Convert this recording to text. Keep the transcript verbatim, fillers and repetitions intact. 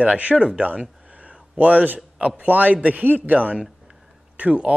That I should have done was applied the heat gun to all.